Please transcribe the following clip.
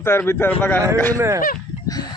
तर बितर बघा.